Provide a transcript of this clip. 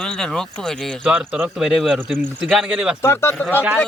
রক্ত বাইরে গেছে। তোর তো রক্ত বাইরে আর তুই গান গেলে বাস। তোর। গান।